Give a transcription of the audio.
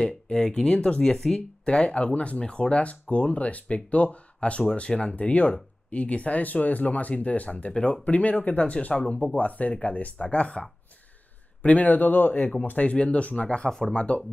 510i trae algunas mejoras con respecto a su versión anterior y quizá eso es lo más interesante, pero primero, ¿qué tal si os hablo un poco acerca de esta caja? Primero de todo, como estáis viendo, es una caja formato